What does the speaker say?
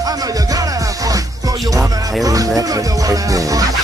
I know you gotta have fun. So you wanna have fun, you know you wanna have fun.